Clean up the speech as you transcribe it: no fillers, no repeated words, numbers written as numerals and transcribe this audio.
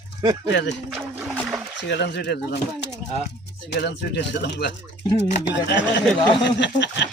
ঠিক আছে, সিগারেট সুইটে দিলাম, সিগারেট সুইটে দিলাম।